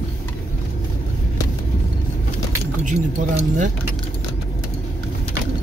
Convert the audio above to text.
Godziny poranne.